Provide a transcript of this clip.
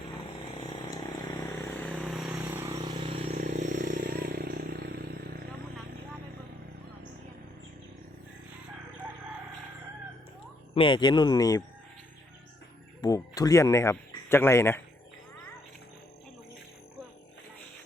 เดี๋ยวมื้อหลังสิพาไปเบิ่งสวนทุเรียน แม่เจนุ่นนี่ปลูกทุเรียนนะครับจักไรนะ ไม่รู้เพิ่มอะไร